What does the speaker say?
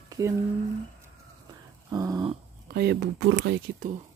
Bikin kayak bubur kayak gitu.